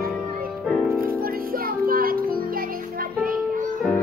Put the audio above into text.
Ska du köpa?